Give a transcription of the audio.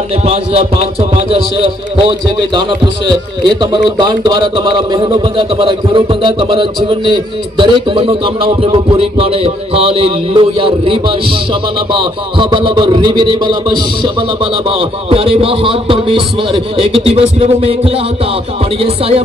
ને 5500, 5000 હો જે કઈ દાન આપ્યું છે એ તમારો દાન દ્વારા તમારા મહેલો બંધા, તમારા ઘરો બંધા, તમારા જીવનની દરેક મનોકામનાઓ પ્રભુ પૂરી પાડે. હાલેલુયા. રીબા શબલબા હબલબ રીબી રીબલબ શબલબલબા. પ્યારે મહાન પરમેશ્વર, એક દિવસ પ્રભુ મેં એકલા હતા, પણ યશાયા.